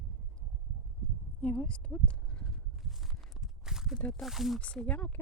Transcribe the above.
І ось тут підготовлені всі ямки.